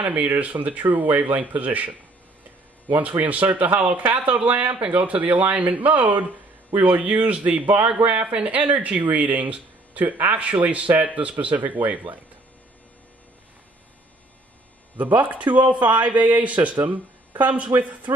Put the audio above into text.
Nanometers from the true wavelength position. Once we insert the hollow cathode lamp and go to the alignment mode, we will use the bar graph and energy readings to actually set the specific wavelength. The Buck 205AA system comes with